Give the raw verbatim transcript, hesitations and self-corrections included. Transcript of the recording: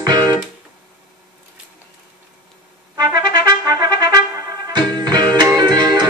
(no speech)